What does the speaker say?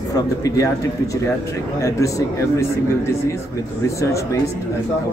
From the pediatric to geriatric, addressing every single disease with research-based and